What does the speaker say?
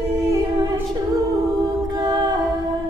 Be my sugar.